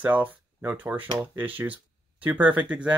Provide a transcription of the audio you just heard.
Itself, no torsional issues. Two perfect examples.